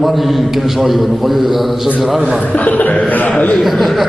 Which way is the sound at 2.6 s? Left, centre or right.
Left.